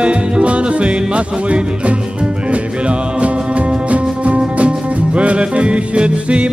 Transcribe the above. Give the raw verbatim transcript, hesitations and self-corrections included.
Anyone seen my sweet little baby doll? Well, if you should see.